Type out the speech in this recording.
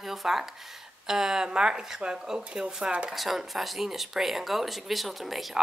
Heel vaak. Maar ik gebruik ook heel vaak zo'n Vaseline Spray and Go. Dus ik wissel het een beetje af.